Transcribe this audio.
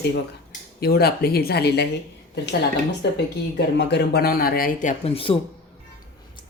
ते बघा, एवढं आपलं हे झालेलं आहे. तर चला, आता मस्तपैकी गरमागरम बनवणार आहे ते आपण सूप.